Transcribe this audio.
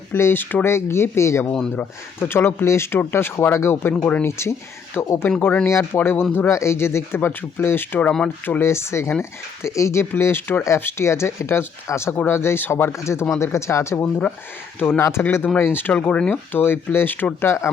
Play স্টোরে গিয়ে পেয়ে যাবো বন্ধুরা। তো চলো প্লে স্টোরটা সবার আগে ওপেন করে নিচ্ছি। তো ওপেন করে নেওয়ার পরে বন্ধুরা, এই যে দেখতে পাচ্ছ প্লে স্টোর আমার চলে এসছে এখানে। তো এই যে প্লে স্টোর অ্যাপসটি আছে, এটা আশা করা যায় সবার কাছে, তোমাদের কাছে আছে বন্ধুরা। তো না থাকলে তোমরা ইনস্টল করে নিও। তো এই প্লে স্টোরটা।